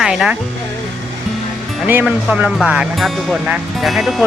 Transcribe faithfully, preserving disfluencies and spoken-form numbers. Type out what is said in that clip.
ายๆนะ อันนี้มันความลำบากนะครับทุกคนนะอยากให้ทุกคน